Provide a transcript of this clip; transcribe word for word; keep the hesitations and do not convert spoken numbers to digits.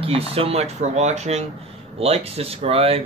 Thank you so much for watching. Like, subscribe.